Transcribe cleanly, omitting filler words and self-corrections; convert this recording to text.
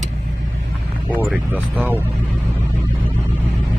Коврик достал.